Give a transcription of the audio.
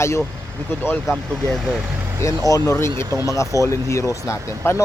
We could all come together in honoring itong mga fallen heroes natin.